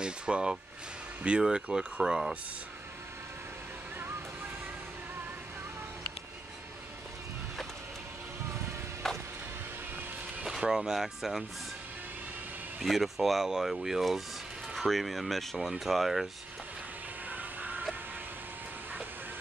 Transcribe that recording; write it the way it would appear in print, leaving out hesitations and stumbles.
2012 Buick LaCrosse. Chrome accents, beautiful alloy wheels, premium Michelin tires.